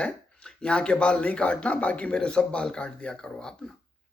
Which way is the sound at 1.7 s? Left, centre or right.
Left.